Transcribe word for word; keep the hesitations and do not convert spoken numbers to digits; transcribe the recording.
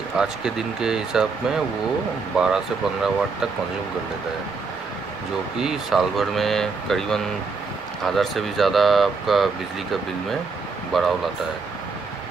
आज के दिन के हिसाब में वो बारह से पंद्रह वाट तक कंज्यूम कर लेता है, जो कि साल भर में करीबन हज़ार से भी ज़्यादा आपका बिजली का बिल में बढ़ाव लाता है।